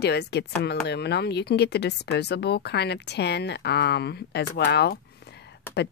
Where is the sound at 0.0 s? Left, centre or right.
Left.